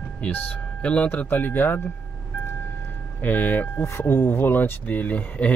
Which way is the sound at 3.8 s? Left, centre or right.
Left.